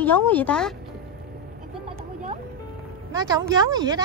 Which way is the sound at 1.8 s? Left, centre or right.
Centre.